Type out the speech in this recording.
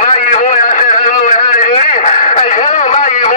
Bayou boy, I said hello and howdy doody. Hey, hello, Bayou boy.